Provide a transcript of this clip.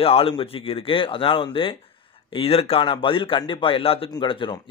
ஆளும் கட்சிக்கு இருக்குது. அதனால் வந்து இதற்கான பதில் கண்டிப்பாக எல்லாத்துக்கும் கிடைச்சிடும்.